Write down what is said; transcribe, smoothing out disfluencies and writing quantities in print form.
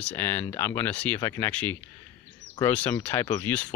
And I'm going to see if I can actually grow some type of useful